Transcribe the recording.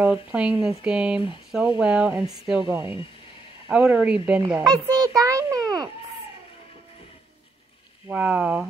Playing this game so well and still going. I would already been dead. I see diamonds. Wow.